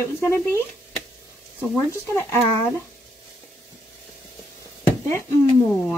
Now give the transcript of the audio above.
It was going to be. So we're just going to add a bit more.